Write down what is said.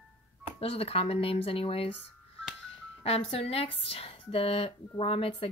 Those are the common names anyways. So next, the grommets that